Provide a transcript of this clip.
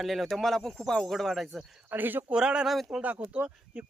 आणलेल्या होत्या. मला पण खूप अवघड वाटायचं. आणि हे जे कोराड आहे ना, मी तुम्हाला दाखवतो, ही.